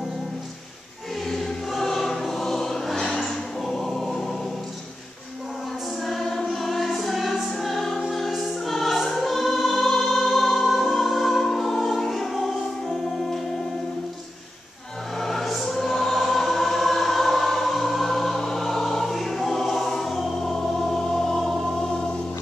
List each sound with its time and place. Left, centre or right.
1.3 s choir: centre
6.0 s music: centre
15.1 s choir: centre